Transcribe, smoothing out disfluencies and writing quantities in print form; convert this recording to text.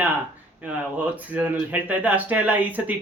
ಹೋದ ಸೀಸನಲ್ಲಿ ಹೇಳ್ತಾ ಇದ್ದೆ. ಅಷ್ಟೇ ಅಲ್ಲ, ಈ ಸತಿ.